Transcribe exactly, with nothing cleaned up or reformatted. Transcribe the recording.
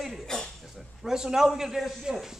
Yes, sir. Right, so now we're gonna dance together.